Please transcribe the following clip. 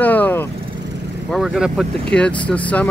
Where we're gonna put the kids this summer.